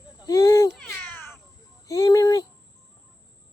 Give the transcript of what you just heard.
Ming. Ming, Ming, Ming.